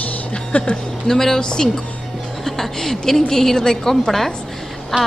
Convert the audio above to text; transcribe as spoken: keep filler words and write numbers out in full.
Número cinco. Tienen que ir de compras.